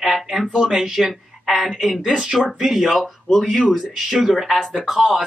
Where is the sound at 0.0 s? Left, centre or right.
Centre.